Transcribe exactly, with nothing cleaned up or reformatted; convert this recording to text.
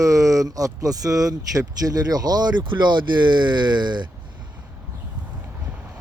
Atlas'ın kepçeleri harikulade.